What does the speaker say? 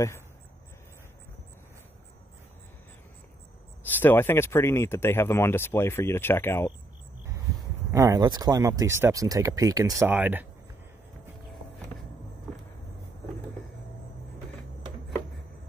Still, I think it's pretty neat that they have them on display for you to check out. All right, let's climb up these steps and take a peek inside.